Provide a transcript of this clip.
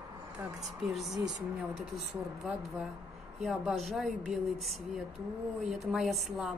Так, теперь здесь у меня вот этот сорт 2-2. Я обожаю белый цвет. Ой, это моя слабость.